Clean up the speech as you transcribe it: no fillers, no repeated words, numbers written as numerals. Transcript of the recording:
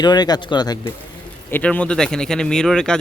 মিররের কাজ করা থাকবে। এটার মধ্যে দেখেন এখানে মিররের কাজ।